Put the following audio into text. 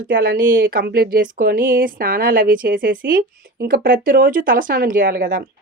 కృత్యాలన్నీ complete చేసుకొని స్నానాలు అవి చేసేసి ఇంకా ప్రతిరోజు తలస్నానం చేయాలి కదా.